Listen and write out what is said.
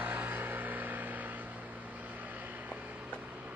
(no speech)